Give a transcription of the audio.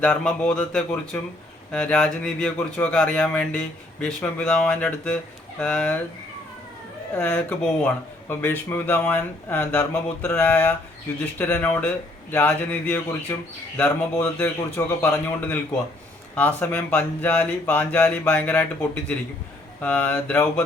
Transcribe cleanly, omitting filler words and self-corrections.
ധർമ്മബോധത്തെക്കുറിച്ചും രാജനീതിയെക്കുറിച്ചും ഒക്കെ അറിയാൻ വേണ്ടി ഭീഷ്മ പിതാമഹന്റെ അടുത്ത് പോവുകയാണ്. അപ്പോൾ ഭീഷ്മ പിതാമഹൻ ധർമ്മപുത്രരായ യുധിഷ്ഠിരനോട് രാജനീതിയെക്കുറിച്ചും ധർമ്മബോധത്തെക്കുറിച്ചും ഒക്കെ പറഞ്ഞുകൊണ്ട് നിൽക്കുക. ആ സമയം പാഞ്ചാലി ഭയങ്കരമായിട്ട് പൊട്ടിച്ചിരിക്കും. ദ്രൗപദി.